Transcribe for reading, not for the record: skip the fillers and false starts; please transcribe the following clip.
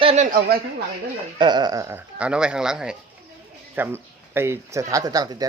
แต่นั่นเอาไว้ข้างหลังนั่นเลย เออเอาน้องไว้ข้างหลังให้ จำไอสถานจะตั้งแต่